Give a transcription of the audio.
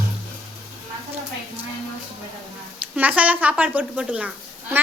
மசாலா பாக்கெட்லாம் எங்க வச்சு போயிட்டாங்க? மசாலா சாப்பாடு போட்டு போட்டுக்கலாம்.